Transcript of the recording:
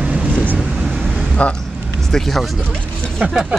そうですね。あ、ステーキハウスだ。